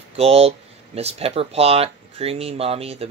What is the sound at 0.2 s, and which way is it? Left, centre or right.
Speech, right.